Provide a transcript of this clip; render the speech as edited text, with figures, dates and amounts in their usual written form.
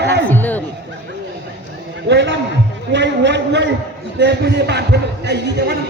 ลังสิเริ่ม อวยลำ อวย อวย อวย แต่ผู้ใหญ่บ้านเพิ่นใจดีจังว่าน้ำ